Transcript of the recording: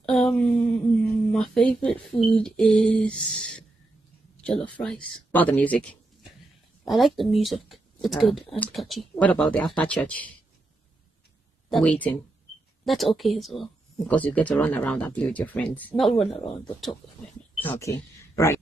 My favorite food is jollof rice. About the music? I like the music. It's good and catchy. What about the after church waiting? That's okay as well. Because you get to run around and play with your friends. Not run around, but talk with my friends. Okay. Right.